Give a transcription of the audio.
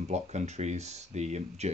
Bloc countries, the